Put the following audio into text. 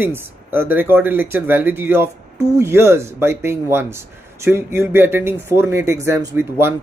Things, the recorded lecture validity of 2 years by paying once. So you'll be attending 4 NET exams with one